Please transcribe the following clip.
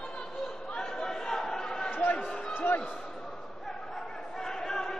Twice, twice.